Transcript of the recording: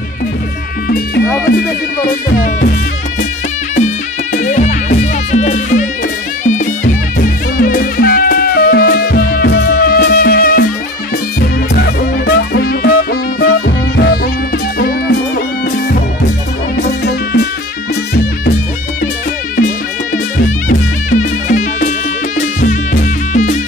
अब चाहिँ देखिनु पर्यो नि त।